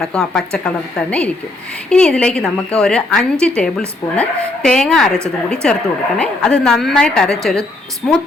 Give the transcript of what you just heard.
ആ പച്ച കളർ തന്നെ ഇരിക്കും. ഇനി ഇതിലേക്ക് നമുക്ക് ഒരു 5 ടേബിൾ സ്പൂണ് തേങ്ങ അരച്ചതും കൂടി ചേർത്ത് കൊടുക്കണേ. അത് നന്നായിട്ട് അരച്ചൊരു സ്മൂത്ത്